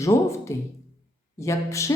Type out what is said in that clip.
Жовтий, як.